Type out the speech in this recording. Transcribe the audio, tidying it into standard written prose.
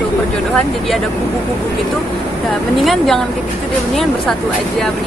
Perjodohan jadi ada kubu-kubu gitu. Ya, mendingan jangan kayak gitu deh, mendingan bersatu aja.